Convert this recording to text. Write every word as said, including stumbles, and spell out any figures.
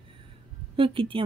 Look at them.